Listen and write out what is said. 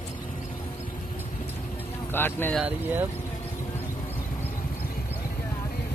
काटने जा रही है अब।